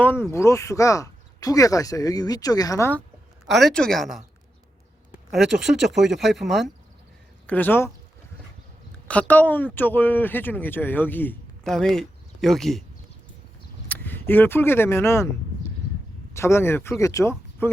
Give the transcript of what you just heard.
물호스가 두 개가 있어요. 여기 위쪽에 하나, 아래쪽에 하나. 아래쪽 슬쩍 보이죠? 파이프만. 그래서 가까운 쪽을 해주는 게 좋아요. 여기, 그 다음에 여기. 이걸 풀게 되면은 잡아당겨서 풀겠죠? 풀게.